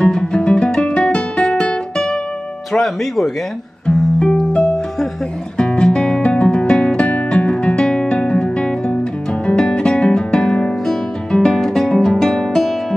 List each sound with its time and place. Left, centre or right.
0.0 s guitar: centre
2.7 s speech: centre
4.2 s music: centre